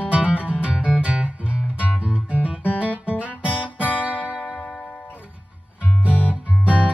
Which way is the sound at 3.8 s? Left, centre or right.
Left.